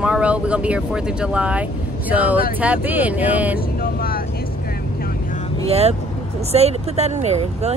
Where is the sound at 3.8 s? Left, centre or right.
Left.